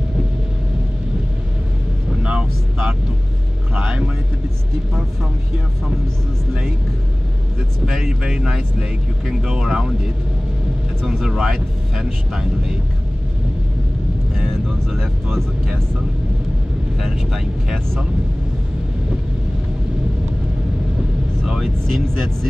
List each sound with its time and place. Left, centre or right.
2.2 s vehicle: centre
3.7 s music: right
7.8 s speech: centre
11.2 s speech: centre
14.3 s speech: centre
17.0 s speech: centre
21.5 s speech: centre